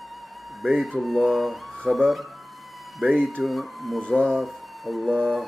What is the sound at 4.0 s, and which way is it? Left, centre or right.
Speech, centre.